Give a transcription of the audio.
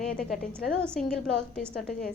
అయితే కట్టించలేదు, single blouse piece తోటి.